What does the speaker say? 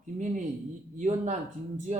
김민희, 이은남, 김주현.